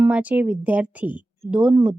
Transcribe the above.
धम्माचे विद्यार्थी दोन.